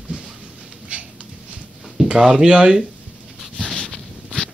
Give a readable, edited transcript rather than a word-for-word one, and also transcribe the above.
Karm yay.